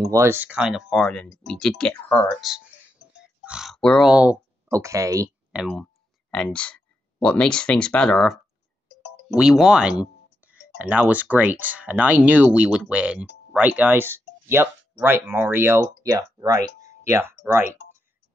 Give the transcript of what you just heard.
Was kind of hard and we did get hurt. We're all okay, and what makes things better, we won! And that was great. And I knew we would win. Right, guys? Yep, right, Mario. Yeah, right. Yeah, right.